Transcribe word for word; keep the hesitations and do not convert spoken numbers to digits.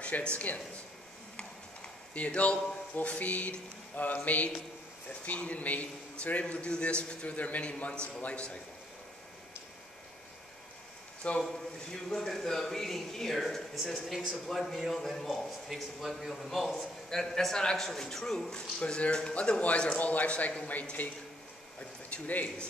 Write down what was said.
Shed skins. The adult will feed, uh, mate, uh, feed and mate, so they're able to do this through their many months of a life cycle. So if you look at the reading here, it says takes a blood meal, then molts, takes a blood meal, then molts. That, that's not actually true, because they're, otherwise their whole life cycle might take a, a two days.